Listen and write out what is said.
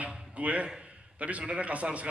Gue, tapi sebenarnya kasar sekali.